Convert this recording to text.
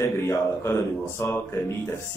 يجري على قدم وساق لتفسير.